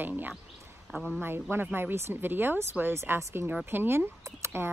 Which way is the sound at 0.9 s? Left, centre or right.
Centre.